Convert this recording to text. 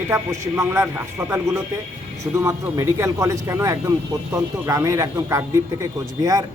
এটা পশ্চিমবাংলার হাসপাতালগুলোতে শুধুমাত্র মেডিকেল কলেজ কেন, একদম প্রত্যন্ত গ্রামের একদম কাকদ্বীপ থেকে কোচবিহার।